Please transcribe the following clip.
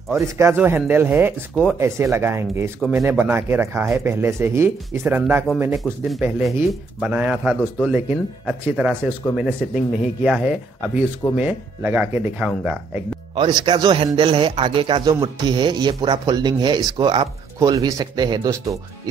और इसका जो हैंडल है इसको ऐसे लगाएंगे। इसको मैंने बना के रखा है पहले से ही। इस रंदा को मैंने कुछ दिन पहले ही बनाया था दोस्तों, लेकिन अच्छी तरह से उसको मैंने सेटिंग नहीं किया है। अभी उसको मैं लगा के दिखाऊंगा। और इसका जो हैंडल है, आगे का जो मुट्ठी है, ये पूरा फोल्डिंग है, इसको आप खोल भी सकते हैं दोस्तों।